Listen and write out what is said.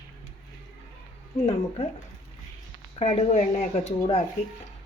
ഇനി നമുക്ക് കടുക് എണ്ണയൊക്കെ ചൂടാക്കി.